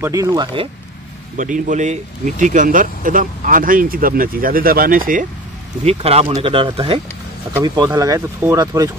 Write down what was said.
बडीन हुआ है, बडीन बोले मिट्टी के अंदर एकदम आधा इंची दबना चाहिए, ज़्यादा दबाने से भी खराब होने का डर रहता है। और कभी पौधा लगाए तो थोड़ा थोड़ा इसको।